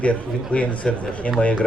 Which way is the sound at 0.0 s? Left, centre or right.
Left.